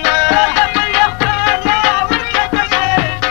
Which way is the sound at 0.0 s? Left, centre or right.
Centre.